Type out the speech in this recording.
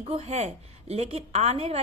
Ego है, लेकिन आने वाले।